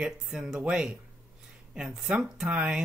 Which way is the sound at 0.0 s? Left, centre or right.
Centre.